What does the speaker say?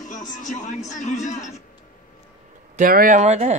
There I am right there.